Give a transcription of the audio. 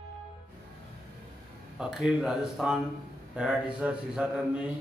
अखिल Rajasthan para teacher शिक्षाकर्मी।